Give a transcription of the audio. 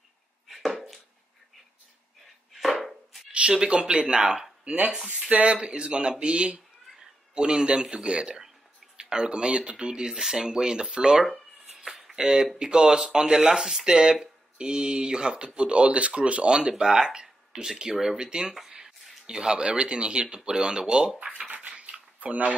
Should be complete now. Next step is gonna be putting them together. I recommend you to do this the same way in the floor, because on the last step you have to put all the screws on the back to secure everything. You have everything in here to put it on the wall. For now,